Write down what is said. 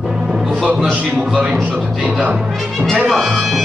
גופות נשים וגברים שותתי דם. טבח!